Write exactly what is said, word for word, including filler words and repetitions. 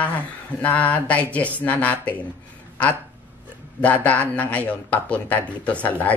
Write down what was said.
Na-digest na natin at dadaan na ngayon papunta dito sa large.